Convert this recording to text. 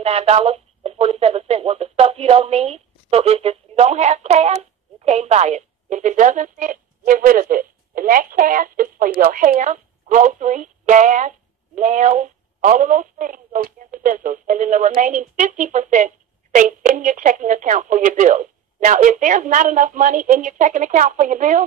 $9.47 worth of stuff you don't need. So if you don't have cash, you can't buy it. If it doesn't fit, get rid of it. And that cash is for your hair, grocery, gas, nails, all of those things, those incidentals. And then the remaining 50% stays in your checking account for your bills. Now, if there's not enough money in your checking account for your bills,